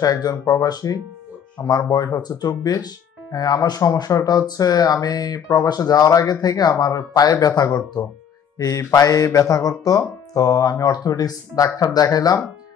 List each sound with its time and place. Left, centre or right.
0.0 s speech: left